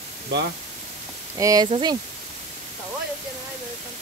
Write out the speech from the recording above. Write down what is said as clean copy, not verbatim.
Va. Eso sí.